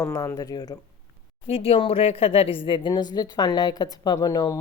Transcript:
Sonlandırıyorum. Videomu buraya kadar izlediniz. Lütfen like atıp abone olmayı